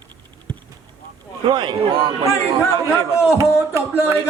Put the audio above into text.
ห่วย ไม่เข้าครับ โอ้โห จบเลย